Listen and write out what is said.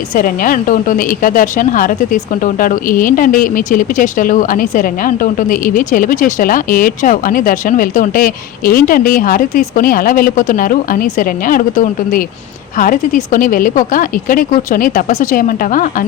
శరణ్య అంటూ ఉంటుంది. ఇక దర్శన్ హారతి తీసుకుంటూ ఉంటాడు. ఏంటండి మీ చిలిపి చేష్టలు అని శరణ్య అంటూ ఉంటుంది. ఇవి చిలిపి చేష్టలా, ఏడ్చావు అని దర్శన్ వెళ్తూ ఉంటే ఏంటండి హారతి తీసుకొని అలా వెళ్ళిపోతున్నారు అని శరణ్య అడుగుతూ ఉంటుంది. హారతి తీసుకొని వెళ్ళిపోక ఇక్కడే కూర్చొని తపస్సు చేయమంటావా అని.